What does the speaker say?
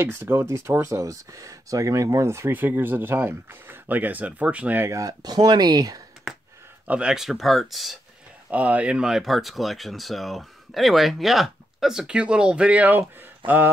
To go with these torsos, so I can make more than 3 figures at a time. Like I said, fortunately I got plenty of extra parts in my parts collection. So anyway, yeah, that's a cute little video.